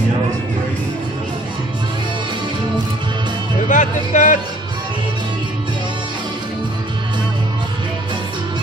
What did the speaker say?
Hyvät tytöt!